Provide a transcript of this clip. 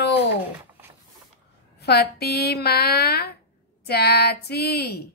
ફતીમા ચાચી.